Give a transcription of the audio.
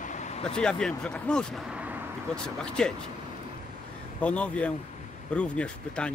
Znaczy ja wiem, że tak można, tylko trzeba chcieć. Ponowię również pytanie.